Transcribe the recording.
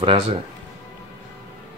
Βράζει.